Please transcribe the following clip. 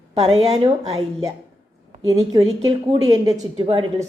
പറയാനോ ആയില്ല. എനിക്കൊരിക്കൽ കൂടി എന്റെ ചുറ്റുപാടുകൾ.